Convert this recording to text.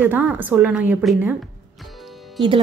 தான் சொல்லணும் எப்படின்னு. இதில்.